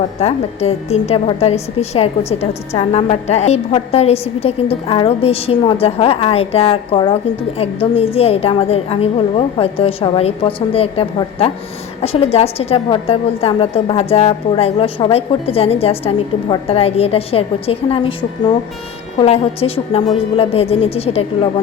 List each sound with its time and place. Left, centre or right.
0.2 s a woman's voice: left